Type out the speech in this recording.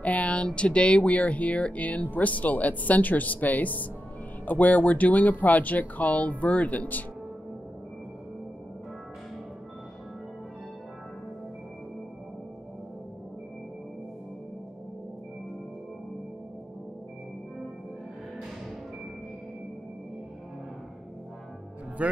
And today we are here in Bristol at Centerspace, where we're doing a project called Verdant. Very